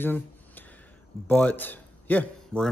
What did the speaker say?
But yeah, we're gonna